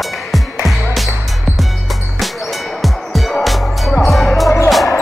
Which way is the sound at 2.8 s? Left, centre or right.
Centre.